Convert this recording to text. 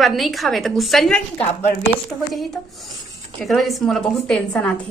बाद नहीं खावे तो गुस्सा नहीं लगही का, अब्बड़ वेस्ट हो जाही। तो एकर वजह से मोला बहुत टेंशन आथे।